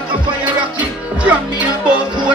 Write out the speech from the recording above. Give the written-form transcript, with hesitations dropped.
A fire rocket from me about 4.